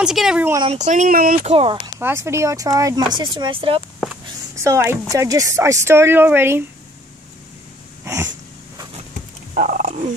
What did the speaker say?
Once again, everyone, I'm cleaning my mom's car. Last video I tried, my sister messed it up. So I started already.